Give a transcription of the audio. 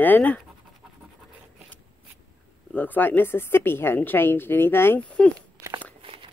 Looks like Mississippi hadn't changed anything.